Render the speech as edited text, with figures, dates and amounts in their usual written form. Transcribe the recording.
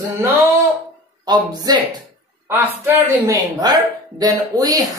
No object after the main verb, then we